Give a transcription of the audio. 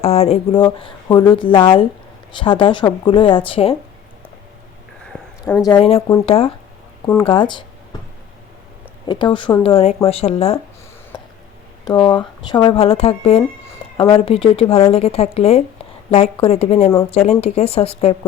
আর এগুলো হলুদ, লাল, সাদা সবগুলোই আছে। আমি জানি না কোনটা কোন গাছ। এটাও সুন্দর অনেক মাশাআল্লাহ। তো সবাই ভালো থাকবেন। আমার ভিডিওটি ভালো লেগে থাকলে লাইক করে দেবেন এবং চ্যানেলটিকে সাবস্ক্রাইব।